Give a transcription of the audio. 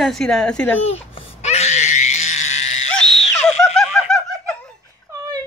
Así, así.